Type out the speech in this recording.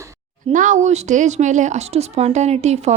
ನಾವು ಸ್ಟೇಜ್ ಮೇಲೆ ಅಷ್ಟು ಸ್ಪಾಂಟಾನಿಟಿ.